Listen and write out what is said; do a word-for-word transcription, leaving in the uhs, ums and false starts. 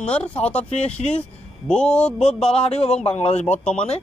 South Africa series বহুত বহুত ভালো হারিব এবং বাংলাদেশ বর্তমানে।